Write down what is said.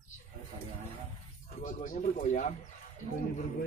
Dua-duanya bergoyang. Dua-duanya bergoyang.